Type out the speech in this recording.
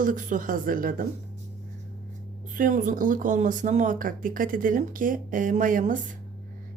Ilık su hazırladım. Suyumuzun ılık olmasına muhakkak dikkat edelim ki mayamız